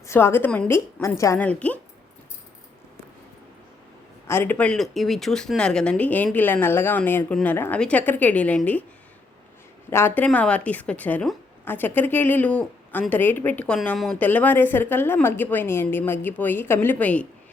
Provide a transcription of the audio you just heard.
స్వాగతం అండి మన ఛానల్కి. అరటిపళ్ళు ఇవి చూస్తున్నారు కదండి, ఏంటి ఇలా నల్లగా ఉన్నాయి అనుకుంటున్నారా? అవి చక్కెర కేళీలండి. రాత్రే మా వారు తీసుకొచ్చారు. ఆ చక్కెర కేళీలు అంత రేటు పెట్టి కొన్నాము, తెల్లవారేసరికల్లా మగ్గిపోయినాయండి. మగ్గిపోయి కమిలిపోయి.